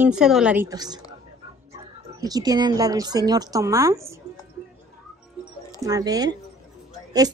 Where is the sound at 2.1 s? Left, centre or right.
Centre.